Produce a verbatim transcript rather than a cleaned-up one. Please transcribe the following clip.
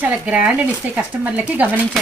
చాలా గ్రాండ్ అని ఇస్తాయి కస్టమర్లకి, గమనించండి.